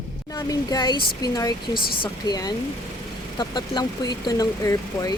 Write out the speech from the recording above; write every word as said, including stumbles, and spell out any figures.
Namin guys, pinark yung sasakyan. Tapat lang po ito ng airport.